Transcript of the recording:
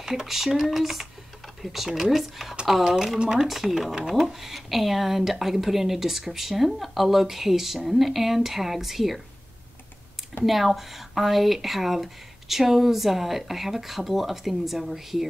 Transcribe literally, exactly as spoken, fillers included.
Pictures, pictures of Martile, and I can put in a description, a location, and tags here. Now I have chose, uh, I have a couple of things over here.